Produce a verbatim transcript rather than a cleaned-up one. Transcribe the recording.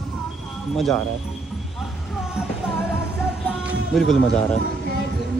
मज़ा आ रहा है, बिल्कुल मज़ा आ रहा है।